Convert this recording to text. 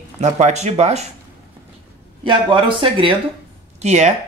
Na parte de baixo. E agora o segredo, que é